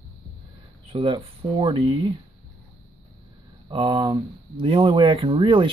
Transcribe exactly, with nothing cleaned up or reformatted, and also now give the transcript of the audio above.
So that forty, um, the only way I can really